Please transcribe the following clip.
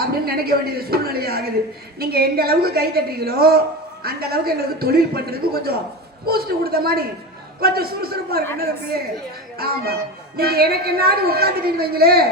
அப்படின்னு நினைக்க வேண்டிய சூழ்நிலை ஆகுது. நீங்க எந்த அளவுக்கு கை தட்டுறீங்களோ அந்த அளவுக்கு எங்களுக்கு தொழில் பண்றதுக்கு கொஞ்சம் பூஸ்ட் கொடுத்த மாதிரி கொஞ்சம் சுறுசுறுப்பா இருக்கு. என்ன தம்பி? ஆமா, நீங்க எனக்கு என்னன்னு உட்காந்துட்டீங்கன்னு வைங்களே.